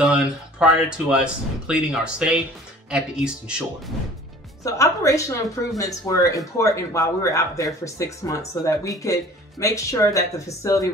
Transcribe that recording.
Done prior to us completing our stay at the Eastern Shore. So operational improvements were important while we were out there for 6 months so that we could make sure that the facility